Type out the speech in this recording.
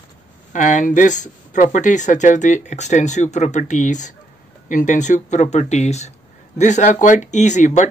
And this properties such as the extensive properties, intensive properties, these are quite easy, but